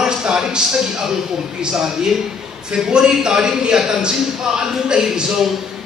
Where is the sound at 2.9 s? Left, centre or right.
Centre.